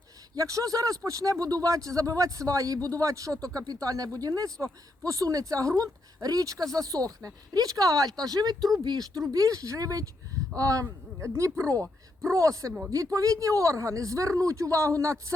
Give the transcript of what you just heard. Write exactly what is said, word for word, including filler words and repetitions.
Якщо зараз почне будувати, забивати сваї і будувати що то капітальне будівництво, посунеться ґрунт, річка засохне. Річка Альта живить Трубіж, Трубіж живить е, Дніпро. Просимо відповідні органи звернуть увагу на це.